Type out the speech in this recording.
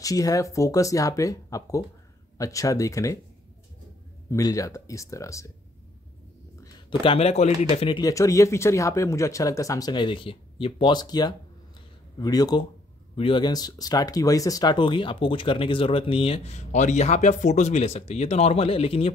अच्छी है, फोकस यहाँ पे आपको अच्छा देखने मिल जाता है इस तरह से। तो camera quality definitely अच्छा, और ये फीचर यहाँ पे मुझे अच्छा लगता है सैमसंग का। देखिए ये पॉज किया वीडियो को, video again start की, वहीं से स्टार्ट होगी, आपको कुछ करने की ज़रूरत नहीं है। और यहाँ पे आप फोटोज़ भी ले सकते हैं, ये तो नॉर्मल है, लेकिन ये